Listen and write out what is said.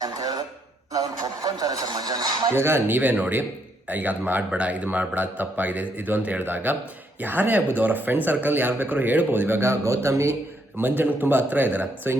ಅಂತ ಹೇಳಿದ್ರೆ ಅದನ್ನ ಒಪ್ಕೊಂತಾರೆ ಸರ್ ಮಂಜಣ್ಣ. ಇವಾಗ ನೀವೇ ನೋಡಿ, ಈಗ ಅದು ಮಾಡಬೇಡ, ಇದು ಮಾಡಬೇಡ, ಅದು ತಪ್ಪಾಗಿದೆ ಇದು ಅಂತ ಹೇಳಿದಾಗ ಯಾರೇ ಆಗ್ಬೋದು, ಅವರ ಫ್ರೆಂಡ್ ಸರ್ಕಲ್ ಯಾರು ಬೇಕಾದ್ರೂ ಹೇಳ್ಬೋದು. ಇವಾಗ ಗೌತಮಿ ಮಂಜಣ್ಣಗೆ ತುಂಬ ಹತ್ರ ಇದ್ದಾರೆ. ಸೊ.